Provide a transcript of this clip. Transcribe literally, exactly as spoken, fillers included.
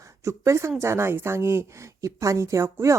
육백 상자나 이상이 입판이 되었고요.